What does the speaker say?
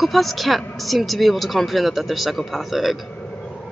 Psychopaths can't seem to be able to comprehend that they're psychopathic.